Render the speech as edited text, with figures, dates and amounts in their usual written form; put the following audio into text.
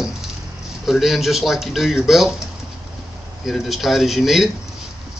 Put it in just like you do your belt. Get it as tight as you need it.